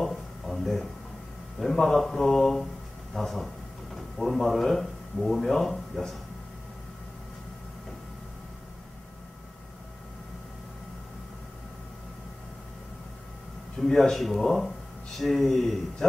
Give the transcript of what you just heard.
넷. 왼발 앞으로 다섯. 오른발을 모으며 여섯. 준비하시고 시작.